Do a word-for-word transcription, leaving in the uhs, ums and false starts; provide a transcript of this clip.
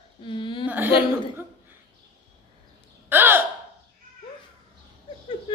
बोल्नु।